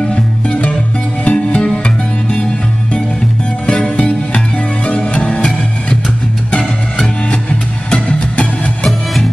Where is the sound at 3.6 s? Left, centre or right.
Left.